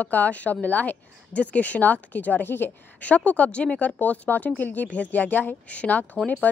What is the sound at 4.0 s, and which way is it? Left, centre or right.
Speech, left.